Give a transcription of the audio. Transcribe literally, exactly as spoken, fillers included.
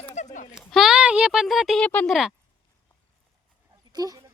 हा, हे पंधरा ते हे पंधरा.